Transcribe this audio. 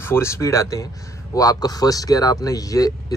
4 speed आते हैं, वो आपका फर्स्ट गियर आपने ये